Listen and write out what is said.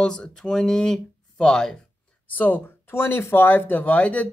25. So 25 divided